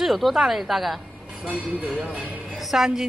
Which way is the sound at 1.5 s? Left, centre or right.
Centre.